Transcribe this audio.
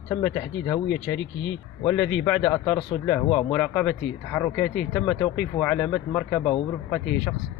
تم تحديد هوية شريكه، والذي بعد الترصد له ومراقبة تحركاته تم توقيفه على متن مركبة وبرفقته شخص.